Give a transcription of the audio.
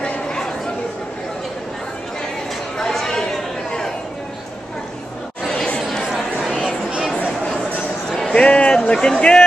Good, looking good.